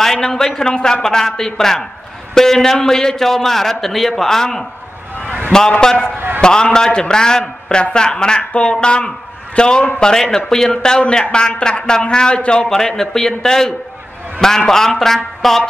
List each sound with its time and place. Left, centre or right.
0.0 s a man's voice: centre
6.1 s a man's voice: right
6.4 s a man's voice: centre
12.6 s a man's voice: centre